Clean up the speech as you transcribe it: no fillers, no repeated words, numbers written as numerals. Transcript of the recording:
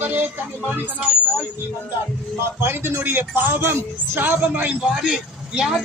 தன்னை மனிதனாய் தாழ்த்தி வந்தார். மனிதனுடைய பாவம் சாபமாய் மாறி வியாதி.